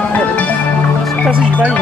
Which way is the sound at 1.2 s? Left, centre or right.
Left.